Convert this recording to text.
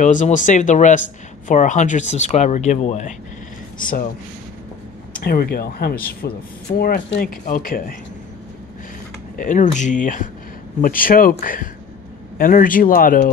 Codes, and we'll save the rest for our 100 subscriber giveaway. So here we go. How much was it? 4, I think. Okay. Energy, Machoke, Energy Lotto,